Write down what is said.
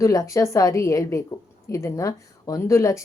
1 ಲಕ್ಷ ಸಾರಿ ಹೇಳ್ಬೇಕು ಇದನ್ನು. 1 ಲಕ್ಷ.